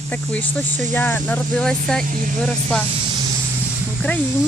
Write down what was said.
Так вийшло, що я народилася і виросла в Україні.